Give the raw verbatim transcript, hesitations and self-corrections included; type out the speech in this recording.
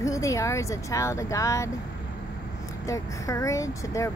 Who they are as a child of God, their courage, their